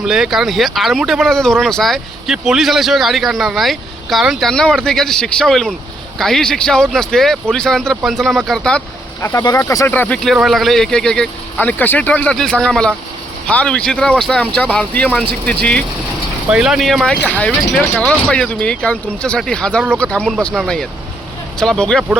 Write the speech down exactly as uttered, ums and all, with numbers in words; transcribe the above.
थांबले, कारण हे आडमुठेपणाचं धोरण असं आहे की पोलीस आल्याशिवाय गाडी काढणार नाही, कारण त्यांना वाटते की याची शिक्षा होईल म्हणून. काही शिक्षा होत नसते. पोलिसानंतर पंचनामा करतात. आता बघा कसं ट्रॅफिक क्लिअर व्हायला लागले एक एक एक एक, आणि कसे ट्रक जातील सांगा मला. फार विचित्र अवस्था आहे आमच्या भारतीय मानसिकतेची. पहिला नियम आहे की हायवे क्लिअर करायलाच पाहिजे तुम्ही, कारण तुमच्यासाठी हजारो लोक थांबून बसणार नाही आहेत. चला बघूया पुढं.